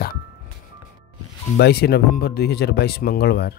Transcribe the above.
22 November 2022 ମଙ୍ଗଳବାର।